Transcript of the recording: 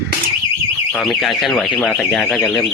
พอมีการเคลื่อนไหวขึ้นมาสัญญาณก็จะเริ่ม